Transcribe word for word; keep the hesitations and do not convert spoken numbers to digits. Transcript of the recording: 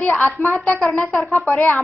आत्महत्या करण्यासारखा पर्याय.